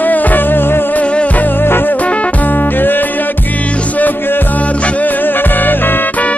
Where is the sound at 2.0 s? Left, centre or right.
Left.